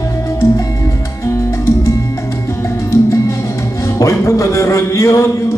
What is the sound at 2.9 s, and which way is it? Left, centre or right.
Music, left.